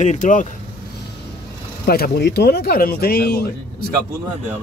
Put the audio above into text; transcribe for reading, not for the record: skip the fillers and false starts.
Ele troca. Pai, tá bonitona, cara. Não tem. Os capô não é dela.